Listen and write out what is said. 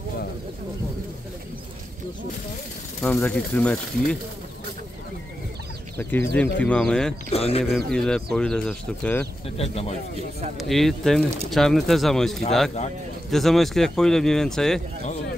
Mam takie krymeczki. Takie widymki mamy, ale nie wiem ile, po ile za sztukę. Też zamojski. I ten czarny też zamojski, tak? Tak. Te zamojskie jak po ile mniej więcej? No,